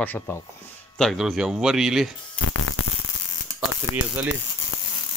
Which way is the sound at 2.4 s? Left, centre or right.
Left.